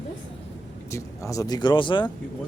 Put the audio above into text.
Also die große.